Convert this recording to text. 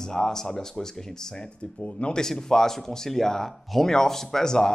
Sabe, as coisas que a gente sente. Tipo, não tem sido fácil conciliar home office pesado.